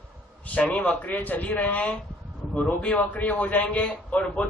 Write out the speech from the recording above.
शनि वक्रीय चल ही रहे हैं, गुरु भी वक्रीय हो जाएंगे और बुध।